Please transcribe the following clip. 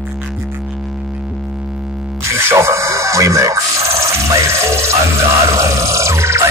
Remix. मैं वो अंगार हूँ।